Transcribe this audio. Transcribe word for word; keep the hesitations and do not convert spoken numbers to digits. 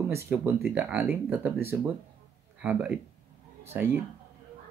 Meskipun tidak alim tetap disebut habaib, sayyid.